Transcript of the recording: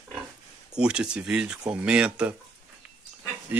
Curte esse vídeo, comenta.